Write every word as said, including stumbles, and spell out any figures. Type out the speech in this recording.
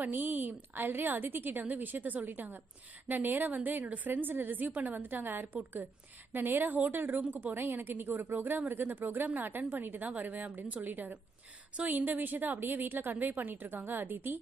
பண்ணி ஆல்ரெடி அதித்தி கிட்ட வந்து விஷயத்த சொல்லிட்டாங்க. நான் நேராக வந்து என்னோட ஃப்ரெண்ட்ஸ் என்னை ரிசீவ் பண்ண வந்துட்டாங்க ஏர்போர்ட்க்கு. நான் நேராக ஹோட்டல் ரூமுக்கு போகிறேன், எனக்கு இன்னைக்கு ஒரு ப்ரோக்ராம் இருக்குது, இந்த ப்ரோக்ராம் நான் அட்டன் பண்ணிட்டு தான் வருவேன் அப்படின்னு சொல்லிட்டாரு. ஸோ இந்த விஷயத்த அப்படியே வீட்டில் கன்வே பண்ணிட்டு இருக்காங்க அதித்தி.